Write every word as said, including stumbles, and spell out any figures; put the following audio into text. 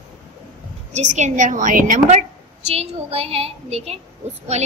जिसके अंदर हमारे नंबर चेंज हो गए हैं। देखें उस वाले।